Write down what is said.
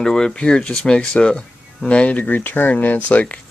It would appear it just makes a 90-degree turn and it's like